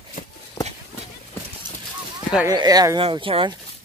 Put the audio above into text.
Yeah, no, we can't run.